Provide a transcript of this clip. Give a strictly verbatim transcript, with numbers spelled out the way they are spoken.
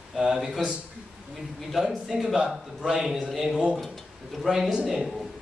Uh, because we, we don't think about the brain as an end organ, but the brain is an end organ.